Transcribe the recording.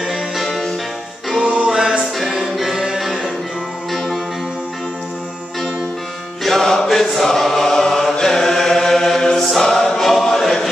Tu és tremendo. E apesar dessa glória que